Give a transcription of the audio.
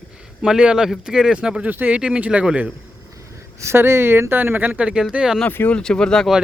మళ్ళీ అలా fifth gear వేసినప్పుడు చూస్తే 80 మించి లేగలేదు. సరే ఏంటా అని మెకానిక్ కాడికి వెళ్తే అన్న ఫ్యూల్ చివరి దాకా.